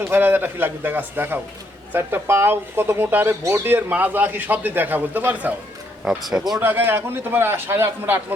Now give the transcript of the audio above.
ভাইরা একটা ফিলাকবি দেখাও, চারটা পাও কত মোটা, আরে বডি এর মাছ আখি সব দিয়ে দেখা, বুঝতে পারছো? আচ্ছা। গরুটা গায়ে এখনই তোমার 8.5 মণ 8 মণ।